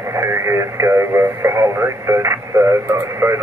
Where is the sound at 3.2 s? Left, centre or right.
Right.